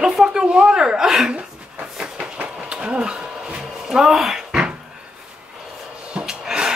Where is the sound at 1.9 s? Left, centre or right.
Centre.